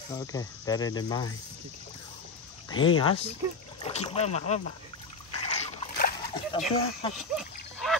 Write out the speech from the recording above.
Okay, better than mine. Dang, I keep my.